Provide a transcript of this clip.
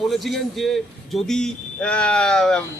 বলেছিলেন যে যদি